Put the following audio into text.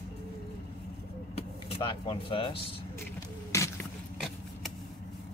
The back one first.